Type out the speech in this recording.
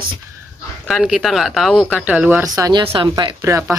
Kan kita nggak tahu kadaluarsanya sampai berapa.